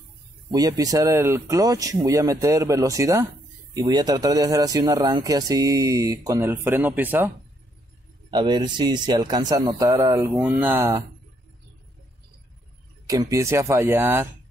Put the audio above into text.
Voy a pisar el clutch, voy a meter velocidad y voy a tratar de hacer así un arranque así con el freno pisado. A ver si se alcanza a notar alguna que empiece a fallar.